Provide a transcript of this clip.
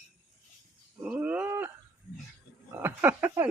Ah.